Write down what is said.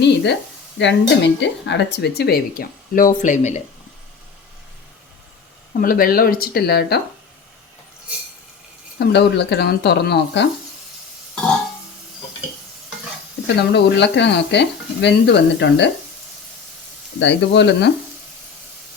ഇനി ഇത് 2 മിനിറ്റ് അടച്ച് വെച്ച് വേവിക്കാം, ലോ ഫ്ലെയിമിൽ. നമ്മൾ വെള്ളം ഒഴിച്ചിട്ടില്ല കേട്ടോ. നമ്മുടെ ഉരുളക്കിഴങ്ങ് തുറന്ന് നോക്കാം. ഇപ്പം നമ്മുടെ ഉരുളക്കിഴങ്ങൊക്കെ വെന്ത് വന്നിട്ടുണ്ട്. ഇതാ ഇതുപോലൊന്ന്.